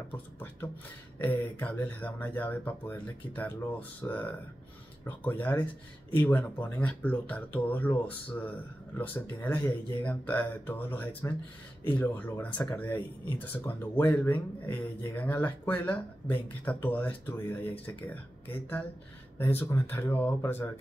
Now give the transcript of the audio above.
Por supuesto. Cable les da una llave para poderles quitar los collares y bueno, ponen a explotar todos los centinelas y ahí llegan todos los X-Men y los logran sacar de ahí. Y entonces cuando vuelven, llegan a la escuela, ven que está toda destruida y ahí se queda. ¿Qué tal? Dejen su comentario abajo para saber.